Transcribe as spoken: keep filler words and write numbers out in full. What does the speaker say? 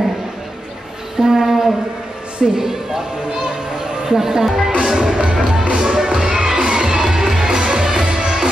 เก้า สิบ หลับตา